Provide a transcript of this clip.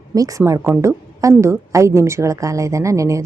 Mix ಮಾಡಿಕೊಂಡು ಒಂದು 5 ನಿಮಿಷಗಳ ಕಾಲ ಇದನ್ನು ನೆನೆಯೋದು.